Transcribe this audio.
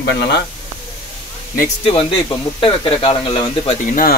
பண்ணலாம். நெக்ஸ்ட் வந்து இப்போ முட்டை வைக்கிற காலங்களில் வந்து பார்த்தீங்கன்னா